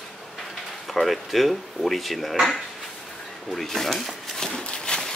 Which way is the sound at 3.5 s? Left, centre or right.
Centre.